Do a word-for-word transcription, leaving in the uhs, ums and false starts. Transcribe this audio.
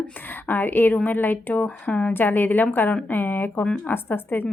আর এই রুমের লাইটটাও জ্বালিয়ে দিলাম, কারণ এখন আস্তে আস্তে।